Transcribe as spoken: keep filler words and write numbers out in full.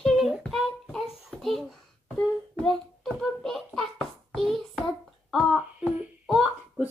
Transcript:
Q, R, S, T, U, V, W, X, Y, Z, A, U, Å.